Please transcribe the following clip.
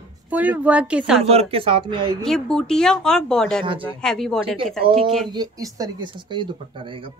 Full work के साथ, full work के साथ में आएगी। ये बूटियां और बॉर्डर होगा, हैवी बॉर्डर के साथ, ठीक है। और ये इस तरीके से इसका ये दुपट्टा रहेगा।